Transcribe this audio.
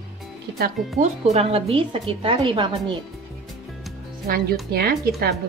Kita kukus kurang lebih sekitar 5 menit. Selanjutnya kita